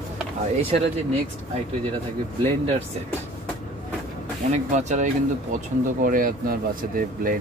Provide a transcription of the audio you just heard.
আর এছাড়া যে next item যেটা থাকবে ব্লেন্ডার সেট, অনেক বাচ্চারাই কিন্তু পছন্দ করে আপনার বাচ্চাদের।